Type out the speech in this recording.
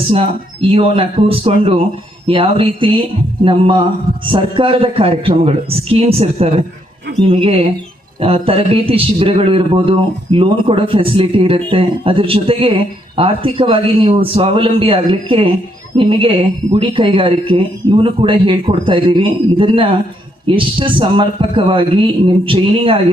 ಇಒನ ಕೂರಿಸ್ಕೊಂಡು ಯಾವ ರೀತಿ ನಮ್ಮ ಸರ್ಕಾರದ ಕಾರ್ಯಕ್ರಮಗಳು, ಸ್ಕೀಮ್ಸ್ ಇರ್ತವೆ, ನಿಮಗೆ ತರಬೇತಿ ಶಿಬಿರಗಳು ಇರ್ಬೋದು, ಲೋನ್ ಕೊಡೋ ಫೆಸಿಲಿಟಿ ಇರುತ್ತೆ. ಅದ್ರ ಜೊತೆಗೆ ಆರ್ಥಿಕವಾಗಿ ನೀವು ಸ್ವಾವಲಂಬಿ ಆಗಲಿಕ್ಕೆ ನಿಮಗೆ ಗುಡಿ ಕೈಗಾರಿಕೆ ಇವನು ಕೂಡ ಹೇಳ್ಕೊಡ್ತಾ ಇದ್ದೀವಿ. ಇದನ್ನ ಎಷ್ಟು ಸಮರ್ಪಕವಾಗಿ ನಿಮ್ಮ ಟ್ರೈನಿಂಗ್ ಆಗಿ.